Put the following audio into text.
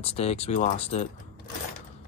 Stakes, we lost it.